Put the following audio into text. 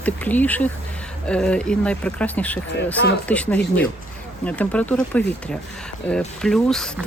Тепліших і найпрекрасніших синоптичних днів. Температура повітря плюс.